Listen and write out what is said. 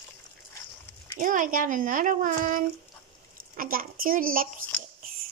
Ew, I got another one. I got two lipsticks.